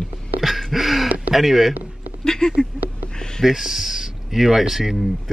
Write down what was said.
Anyway, this, you might have seen